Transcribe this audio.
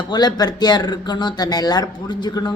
போல் பிரத்தியார் இருக்கணும், தன்னை எல்லாரும் புரிஞ்சுக்கணும்.